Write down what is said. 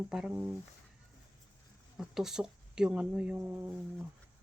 Parang matusok yung ano, yung.